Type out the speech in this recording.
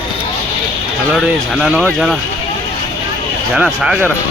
ನೋಡಿ, ಜನನೋ ಜನ, ಜನ ಸಾಗರ.